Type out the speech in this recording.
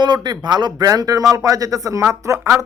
Quality ভালো ব্র্যান্ডের মাল পাওয়া যেতেছেন মাত্র।